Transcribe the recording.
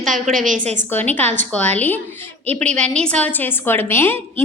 అవి కూడా వేసేసుకొని కాల్చుకోవాలి. ఇప్పుడు ఇవన్నీ సర్వ్ చేసుకోవడమే.